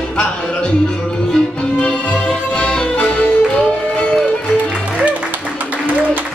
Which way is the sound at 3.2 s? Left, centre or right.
Left.